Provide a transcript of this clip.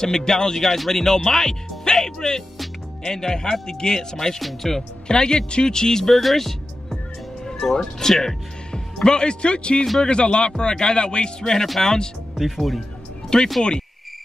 To McDonald's, you guys already know my favorite. And I have to get some ice cream too. Can I get 2 cheeseburgers? Of course. Sure. Bro, is 2 cheeseburgers a lot for a guy that weighs 300 pounds? 340. 340.